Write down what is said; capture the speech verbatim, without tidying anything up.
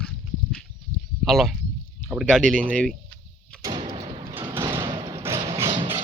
હાલો, આપણે ગાડી લઈને જવી.